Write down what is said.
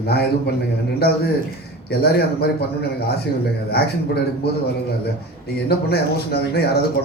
நான் எதுவும் பண்ணலைங்க. ரெண்டாவது, எல்லாரையும் அந்த மாதிரி பண்ணணும்னு எனக்கு ஆசையும் இல்லைங்க. அது ஆக்ஷன் படம் எடுக்கும்போது வர்றதா இல்லை. நீங்கள் என்ன பண்ணால் எமோஷன் ஆவீங்கன்னா யாராவது.